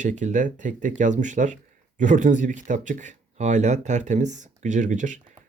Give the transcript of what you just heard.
Şekilde tek tek yazmışlar. Gördüğünüz gibi kitapçık hala tertemiz, gıcır gıcır.